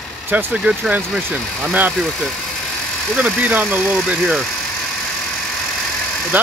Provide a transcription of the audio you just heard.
Tested good transmission. I'm happy with it. We're gonna beat on it a little bit here. But